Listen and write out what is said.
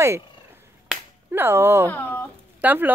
No. Tan flojo.